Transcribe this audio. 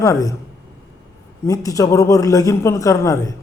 आहे. मी तिच्याबरोबर लगीन पण करणार आहे.